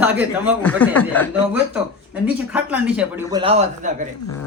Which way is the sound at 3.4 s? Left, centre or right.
Centre.